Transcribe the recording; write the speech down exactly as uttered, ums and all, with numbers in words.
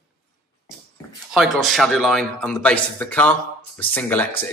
High gloss shadow line on the base of the car with single exit.